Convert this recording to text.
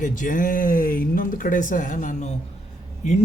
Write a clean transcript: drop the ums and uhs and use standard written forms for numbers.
ಇನ್ನೊಂದು ಕಡೆ ಸಹ ನಾನು.